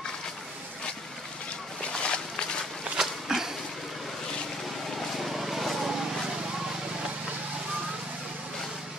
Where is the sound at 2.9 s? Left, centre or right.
Centre.